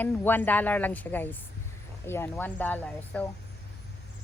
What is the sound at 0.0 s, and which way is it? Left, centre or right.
Speech, centre.